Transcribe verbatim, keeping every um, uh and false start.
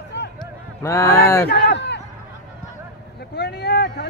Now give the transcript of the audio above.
मार। कोई नहीं है।